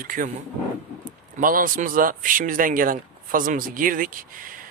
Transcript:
Gözüküyor mu? Balansımıza fişimizden gelen fazımızı girdik.